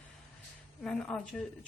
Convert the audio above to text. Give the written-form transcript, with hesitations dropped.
Mən acı.